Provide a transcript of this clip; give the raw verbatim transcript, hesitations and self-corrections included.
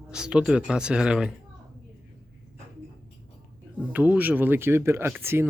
сто дев'ятнадцять гривень. Дуже великий вибір акційного.